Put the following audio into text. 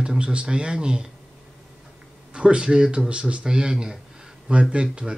Этом состоянии, после этого состояния вы опять творите.